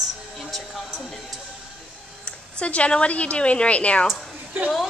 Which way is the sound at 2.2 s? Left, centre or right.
Left.